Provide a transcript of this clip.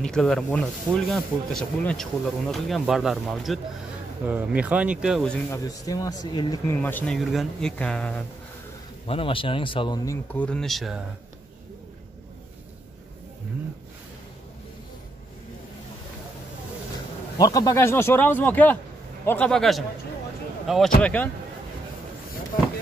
Nikellar ham o'rnatib qo'yilgan, pol tashlab qo'yilgan, chexollar o'rnatilgan, barlar mavjud. Mexanika, o'zining audio sistemasi, 50 ming mashina yurgan ekan. Mana mashinaning salonining ko'rinishi. Orqa bagajni ochaveramizmi aka? Orqa bagajini. Ha, ochiq ekan.